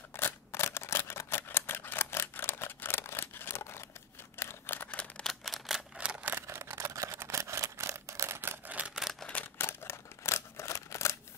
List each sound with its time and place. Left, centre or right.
0.1 s camera: left
5.2 s camera: centre
5.9 s a sound: centre
6.4 s camera: right
8.6 s camera: centre
9.2 s camera: centre
9.6 s scissors: left